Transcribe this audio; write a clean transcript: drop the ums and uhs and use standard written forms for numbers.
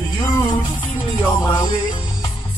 You see me on my way.